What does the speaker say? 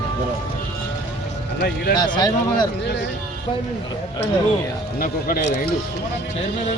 సాయిబాబా గారు. అన్నకొకడే.